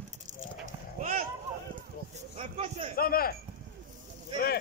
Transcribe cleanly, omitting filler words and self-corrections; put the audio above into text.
Саме! Добре!